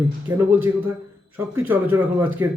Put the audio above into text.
কেন বলছি কথা, সব কিছু আলোচনা করবো আজকের।